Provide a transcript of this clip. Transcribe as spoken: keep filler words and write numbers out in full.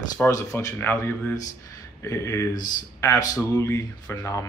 As far as the functionality of this, it is absolutely phenomenal.